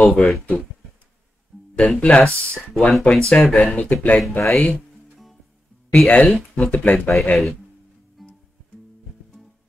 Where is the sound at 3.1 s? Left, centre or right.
Centre.